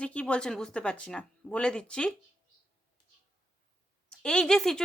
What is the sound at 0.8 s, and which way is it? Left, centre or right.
A woman's voice, left.